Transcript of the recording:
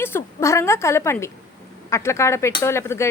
శుభ్రంగా కలపండి. అట్ల కాడ పెట్టో లేకపోతే.